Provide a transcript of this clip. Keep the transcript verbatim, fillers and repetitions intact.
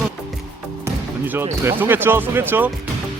아니죠. 네, 쏘겠죠, 쏘겠죠.